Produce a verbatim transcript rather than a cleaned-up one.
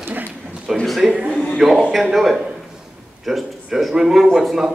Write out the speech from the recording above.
So you see, you all can do it. Just, just remove what's not.